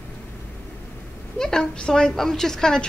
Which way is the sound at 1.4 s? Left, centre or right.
Centre.